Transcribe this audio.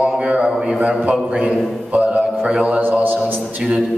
Longer are we Ramapo Green, but Crayola has also instituted